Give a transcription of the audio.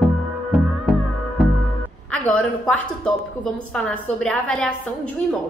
Agora, no quarto tópico, vamos falar sobre a avaliação de um imóvel.